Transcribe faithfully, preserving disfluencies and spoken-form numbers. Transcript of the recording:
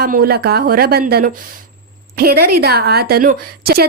ಮೂಲಕ ಹೊರಬಂದನು. ಹೆದರಿದ ಆತನು.